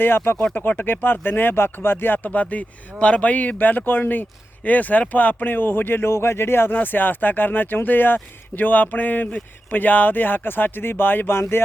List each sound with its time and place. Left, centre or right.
0.7 s speech: left
6.7 s speech: left